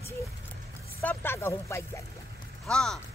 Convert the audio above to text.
सबटा गहूम पाकि गेल। हाँ।